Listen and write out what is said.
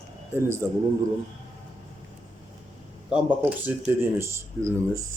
Elinizde bulundurun. Gambakoksit dediğimiz ürünümüz.